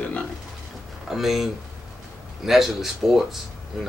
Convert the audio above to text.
At night? I mean, naturally sports.